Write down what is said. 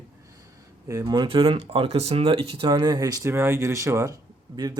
Monitörün arkasında iki tane HDMI girişi var. Bir de